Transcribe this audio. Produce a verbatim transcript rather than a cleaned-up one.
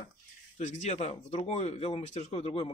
То есть где-то в другой веломастерской, в другой